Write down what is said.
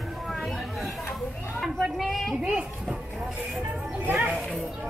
Bibi.